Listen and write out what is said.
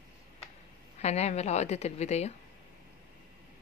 هنعمل عقدة البداية.